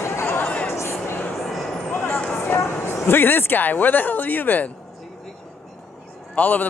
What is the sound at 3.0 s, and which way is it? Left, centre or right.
Speech, left.